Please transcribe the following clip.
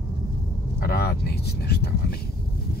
Radnici, nešto oni.